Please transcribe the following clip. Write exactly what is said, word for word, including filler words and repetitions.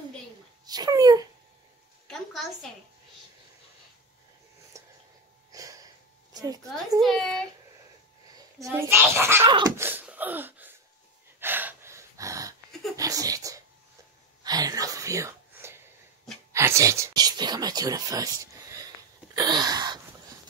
Just come here. Come closer. Come closer. Closer. That's it. I had enough of you. That's it. Just pick up my tuna first.